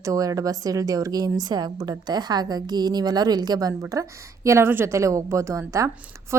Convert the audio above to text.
ಎರಡು ಬಸ್ ಇಳ್ದು ಅವ್ರಿಗೆ ಹಿಂಸೆ ಆಗಿಬಿಡುತ್ತೆ. ಹಾಗಾಗಿ ನೀವೆಲ್ಲರೂ ಇಲ್ಲಿಗೆ ಬಂದುಬಿಟ್ರೆ ಎಲ್ಲರೂ ಜೊತೆಲೇ ಹೋಗ್ಬೋದು ಅಂತ.